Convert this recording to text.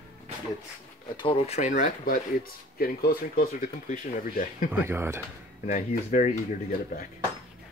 It's a total train wreck, but it's getting closer and closer to completion every day. Oh my God. And he is very eager to get it back.